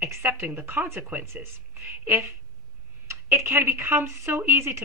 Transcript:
accepting the consequences. If it can become so easy to